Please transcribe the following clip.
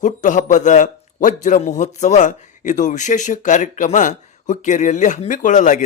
ಹುಟ್ಟುಹಬ್ಬದ ವಜ್ರ ಮಹೋತ್ಸವ ಇದು ವಿಶೇಷ ಕಾರ್ಯಕ್ರಮ ಹುಕ್ಕೇರಿಯಲ್ಲಿ ಹಮ್ಮಿಕೊಳ್ಳಲಾಗಿದೆ.